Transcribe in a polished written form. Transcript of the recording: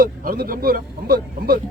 650 രൂപ, 50 50.